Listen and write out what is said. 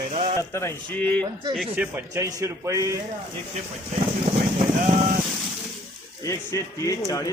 70, 80, 185 रुपये, 185 रुपये, 130, 40.